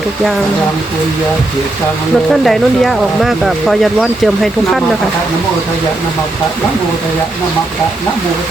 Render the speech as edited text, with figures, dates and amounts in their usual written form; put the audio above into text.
ทุกอย่างนะคะ รถคันใดนนทิยาออกมากับพอยอดว่อนเจิมให้ทุกคันนะคะ นะโมทยะนะมะปะนะโมทยะนะมะปะนะโม